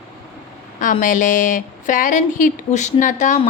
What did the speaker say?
ಆಮೇಲೆ ಫ್ಯಾರನ್ಹೀಟ್ ಉಷ್ಣತಾ.